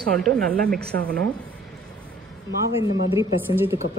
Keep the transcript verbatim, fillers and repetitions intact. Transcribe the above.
சால்ட்டும் நல்லா மிக்ஸ் ஆகணும். மாவு இந்த மாதிரி பிசைஞ்சதுக்கப்புறம்.